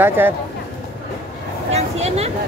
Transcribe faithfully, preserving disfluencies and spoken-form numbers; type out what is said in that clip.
Ra trên.